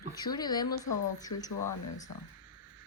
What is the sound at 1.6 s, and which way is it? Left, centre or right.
Speech, left.